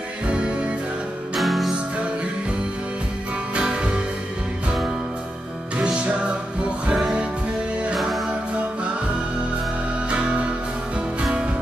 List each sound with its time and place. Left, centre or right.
0.3 s music: centre
1.3 s music: centre
3.5 s music: centre
5.8 s music: right
7.9 s music: centre
10.0 s music: right